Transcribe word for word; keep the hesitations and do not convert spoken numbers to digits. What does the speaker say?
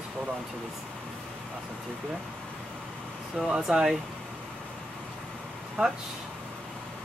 Hold on to this awesome tape here. So as I touch.